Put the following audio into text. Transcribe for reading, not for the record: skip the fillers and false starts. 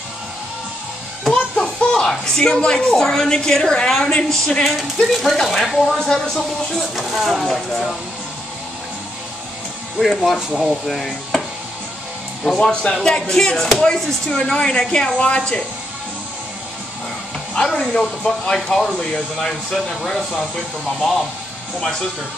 What the fuck? See him like throwing the kid around and shit. Didn't he break a lamp over his head or some bullshit? Something like that. We didn't watch the whole thing. I watched that little bit That kid's voice is too annoying. I can't watch it. I don't even know what the fuck iCarly is, and I was sitting at Renaissance waiting for my mom, well, my sister.